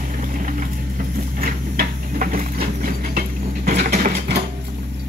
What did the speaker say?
(no speech)